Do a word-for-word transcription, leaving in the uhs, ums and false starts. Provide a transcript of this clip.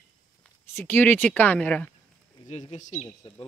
Security камера. Здесь гостиница была.